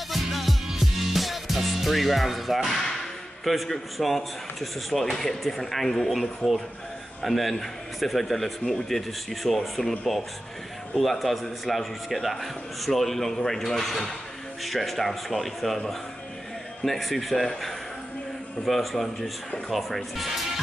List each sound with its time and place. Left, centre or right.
0.1 s music: centre
3.4 s a man's voice: centre
16.8 s a man's voice: centre